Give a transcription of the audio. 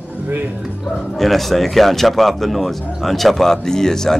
Really? You understand? You can't chop off the nose and chop off the ears and